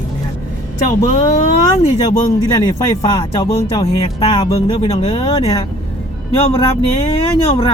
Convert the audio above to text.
นะฮะเจ้าเบิ้งนี่เจ้าเบิ้งที่แล้วนี่ไฟฟ้าเจ้าเบิ้งเจ้าแหกตาเบิ้งเด้อพี่น้องเด้อเนี่ยฮะ ยอมรับเนี่ยยอมรับ